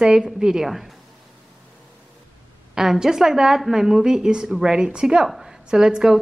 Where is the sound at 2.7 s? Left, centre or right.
Centre.